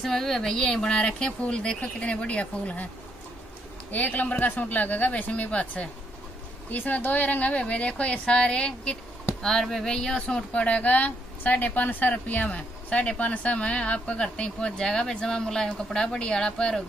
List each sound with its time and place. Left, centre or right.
0.0 s speech: centre; by 2.9 s left
3.9 s speech: left